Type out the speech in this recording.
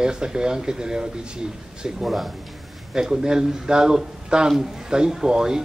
Festa che aveva anche delle radici secolari. Ecco, dall'80 in poi.